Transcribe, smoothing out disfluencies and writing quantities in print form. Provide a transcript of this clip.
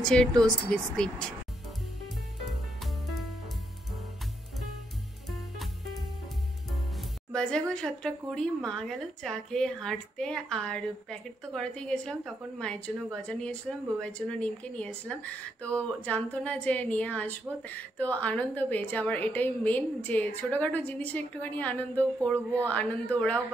Toast biscuit. বাজে এখন 7:20। মা গেল চা খেয়ে হাঁটতে, আর প্যাকেট তো করাতেই গেছিলাম, তখন মায়ের জন্য গজা নিয়ে এসেছিলাম, বাবার জন্য নিমকি নিয়ে এসেছিলাম। তো জানতো না যে নিয়ে আসবো, তো আনন্দ পেয়েছে। আমার এটাই মেন, যে ছোটোখাটো জিনিসে একটুখানি আনন্দ করবো, আনন্দ ওরাও।